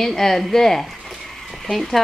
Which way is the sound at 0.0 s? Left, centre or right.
Centre.